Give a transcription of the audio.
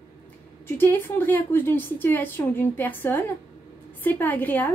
Tu t'es effondré à cause d'une situation ou d'une personne, c'est pas agréable.